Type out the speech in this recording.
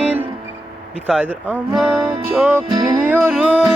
Bir kaydır ama çok biliyorum.